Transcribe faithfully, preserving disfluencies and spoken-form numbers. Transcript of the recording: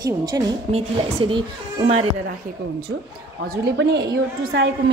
हुन्छ नि, मेथीलाई यसरी उमारेर राखेको हुन्छु। हजुरले पनि यो टुसाएको।